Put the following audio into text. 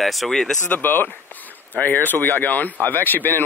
So this is the boat. All right, here's what we got going. I've actually been in